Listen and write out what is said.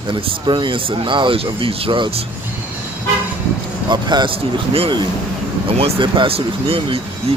and experience and knowledge of these drugs are passed through the community. And once they're passed through the community, you